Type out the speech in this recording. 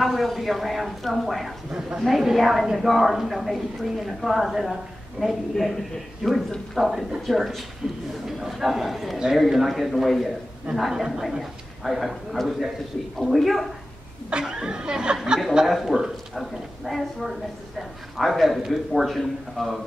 I will be around somewhere, maybe out in the garden, or maybe cleaning the closet, or maybe even doing some stuff at the church. Stuff like that. Mayor, you're not getting away yet. You're not getting away yet. I was next to speak. Oh, will you? You get the last word. Okay, last word, Mr. Stone. I've had the good fortune of